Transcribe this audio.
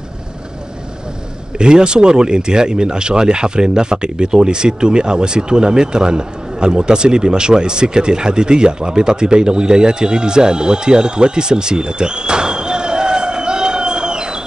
هي صور الانتهاء من أشغال حفر النفق بطول 660 مترا المتصل بمشروع السكة الحديدية الرابطة بين ولايات غليزان وتيارت وتسمسيلت.